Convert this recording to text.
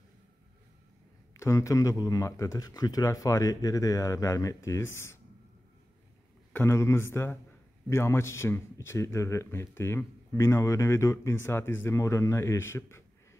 Tanıtım da bulunmaktadır. Kültürel faaliyetlere de yer vermekteyiz. Kanalımızda bir amaç için içerikler üretmekteyim. 1000 abone ve 4000 saat izleme oranına erişip